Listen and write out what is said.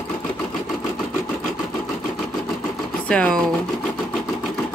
So